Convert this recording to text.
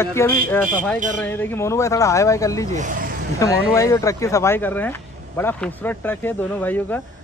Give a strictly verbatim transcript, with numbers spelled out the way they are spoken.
Truck की अभी सफाई कर रहे हैं। देखिए मोनू भाई थोड़ा हाई वाई कर लीजिए। मोनू भाई जो ट्रक की सफाई कर रहे हैं, बड़ा खूबसूरत ट्रक है दोनों भाइयों का।